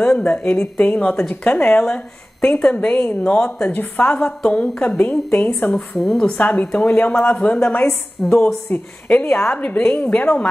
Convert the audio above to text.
Ele tem nota de canela, tem também nota de fava tonka bem intensa no fundo, sabe? Então ele é uma lavanda mais doce. Ele abre bem, bem aromático.